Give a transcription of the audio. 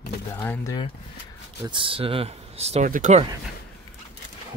Behind there. Let's start the car.